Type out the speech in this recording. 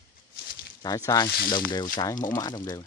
Trái sai, đồng đều trái, mẫu mã đồng đều.